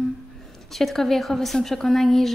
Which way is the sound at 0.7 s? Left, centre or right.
Centre.